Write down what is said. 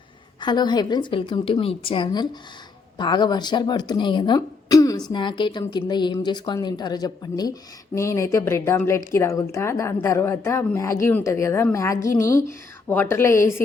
Hello hi friends, welcome to my channel. బాగా వర్షాలు పడుతున్నాయి కదా, స్నాక్ ఐటమ్ కింద ఏం చేసుకొని తింటారో చెప్పండి. నేనైతే బ్రెడ్ ఆమ్లెట్కి తగులుతా. దాని తర్వాత మ్యాగీ ఉంటుంది కదా, మ్యాగీని వాటర్లో వేసి.